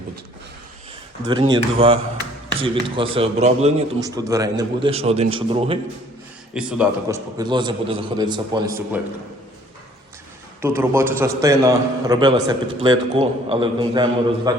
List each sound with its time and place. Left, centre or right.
1.2 s a man's voice: centre
6.5 s a man's voice: centre
10.6 s a man's voice: centre